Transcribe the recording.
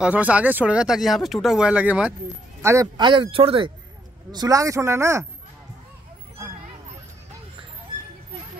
और थोड़ा सा आगे छोड़ेगा ताकि यहाँ पे टूटा हुआ है लगे मत। आजा आजा, छोड़ दे, सुला के छोड़ना ना।